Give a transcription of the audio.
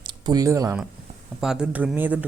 പുല്ലുകളാണ്. അപ്പോൾ അത് ട്രിം ചെയ്ത്.